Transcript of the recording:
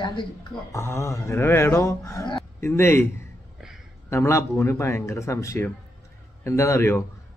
ആ അങ്ങനെ വേണോ? ഇന്നേ നമ്മളെ അബുവിന് ഭയങ്കര സംശയം എന്താണെന്നറിയോ?